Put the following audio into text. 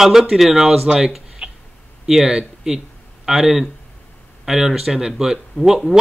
I looked at it and I was like, yeah, I didn't understand that. But what?